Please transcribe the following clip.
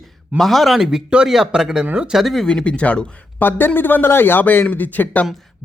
మహారాణి విక్టోరియా ప్రకటనను చదివి వినిపించాడు. 1858 చట్టం.